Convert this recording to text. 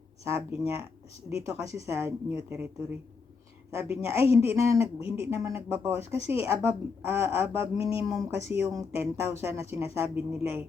Sabi niya, dito kasi sa New Territory. Sabi niya, ay hindi naman nagbabawas kasi above minimum kasi yung 10,000 na sinasabi nila eh.